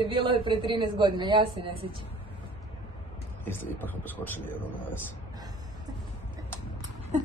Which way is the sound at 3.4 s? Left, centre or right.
Centre.